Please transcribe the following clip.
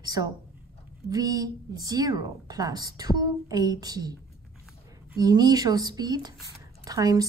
So V0 plus 2at, initial speed times